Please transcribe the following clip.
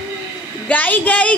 ଗାଇ ଗାଇ।